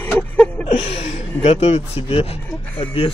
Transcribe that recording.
Готовит себе обед.